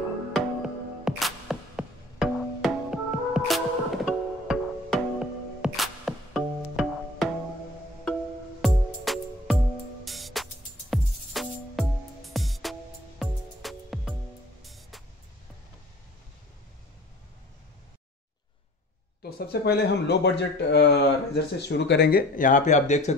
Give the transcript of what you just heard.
तो सबसे पहले हम low budget razor से शुरू करेंगे। यहाँ पे आप देख सकते